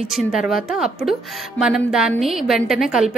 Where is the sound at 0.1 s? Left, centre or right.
Centre.